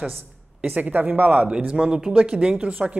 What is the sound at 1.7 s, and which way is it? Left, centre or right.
Speech, centre.